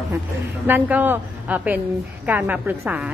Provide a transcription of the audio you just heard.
นั่นก็เป็นการมาปรึกษา